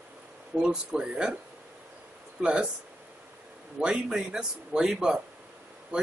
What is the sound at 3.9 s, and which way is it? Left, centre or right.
Speech, centre.